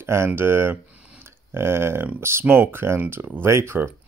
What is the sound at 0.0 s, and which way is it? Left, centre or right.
Speech, right.